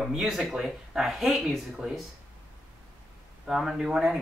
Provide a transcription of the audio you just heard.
Musical.ly. Now, I hate Musical.lys, but I'm gonna do one anyway.